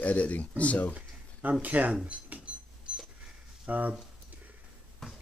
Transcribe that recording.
Editing. So I'm Ken.